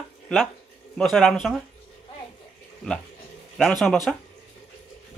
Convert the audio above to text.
ल बस राम्रोसँग, ल राम्रोसँग बस।